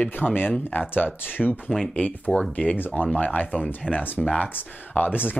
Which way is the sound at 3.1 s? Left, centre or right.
Left.